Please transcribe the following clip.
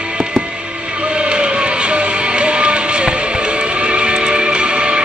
(no speech)